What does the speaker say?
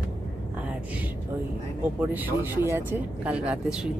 আর ওই ওপরে শ্রী শুয়ে আছে, কাল রাতে শ্রী।